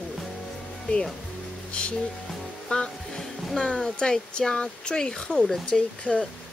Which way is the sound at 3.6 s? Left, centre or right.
Centre.